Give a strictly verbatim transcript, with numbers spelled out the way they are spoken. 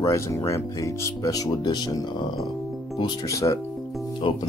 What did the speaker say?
Rising Rampage Special Edition uh, booster set to open.